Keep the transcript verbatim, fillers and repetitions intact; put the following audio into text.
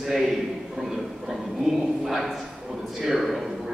Saved from the, from the gloom of flight or the terror of the grave.